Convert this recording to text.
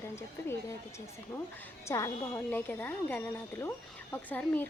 అని చెప్పి వీడియో అయితే చేశాను. చాలా బాగున్నాయి కదా గణనాథులు. ఒకసారి మీరు.